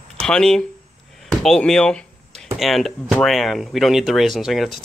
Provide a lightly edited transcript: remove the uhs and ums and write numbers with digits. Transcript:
Honey, oatmeal, and bran. We don't need the raisins. I'm going to have to